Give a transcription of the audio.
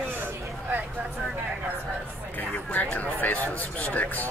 Gonna get whacked in the face with some sticks.